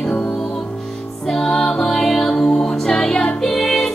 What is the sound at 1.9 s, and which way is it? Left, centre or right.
Music, centre.